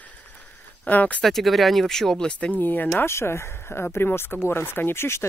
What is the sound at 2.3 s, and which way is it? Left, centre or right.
Speech, centre.